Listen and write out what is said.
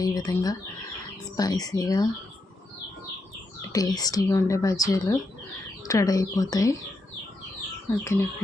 ఈ విధంగా స్పైసీగా టేస్టీగా ఉండే బజ్జీలు రెడీ అయిపోతాయి. ఓకేనా?